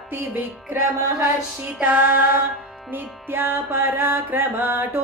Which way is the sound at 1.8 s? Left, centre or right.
Right.